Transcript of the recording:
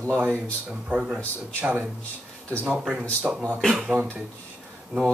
Lives and progress of challenge does not bring the stock market advantage, nor